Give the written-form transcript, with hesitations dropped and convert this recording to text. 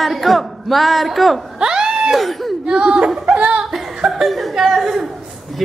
Marco, Marco. No, no.